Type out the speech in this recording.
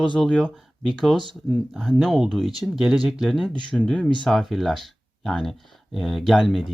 Oluyor. Because ne olduğu için? Geleceklerini düşündüğü misafirler. Yani gelmediği.